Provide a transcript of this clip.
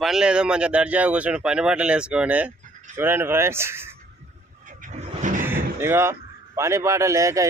పని లేదు, మంచిగా దర్జాగా కూర్చుని పని బట్టలు వేసుకొని. చూడండి ఫ్రెండ్స్, ఇగో పని పాట లేక.